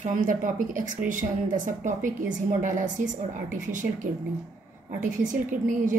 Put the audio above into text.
From the topic excretion, the subtopic is hemodialysis or artificial kidney. Artificial kidney is a